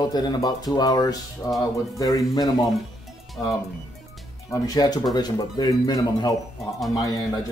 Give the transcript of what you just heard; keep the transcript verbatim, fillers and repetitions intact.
It in about two hours uh, with very minimum, um, I mean, she had supervision, but very minimum help uh, on my end. I just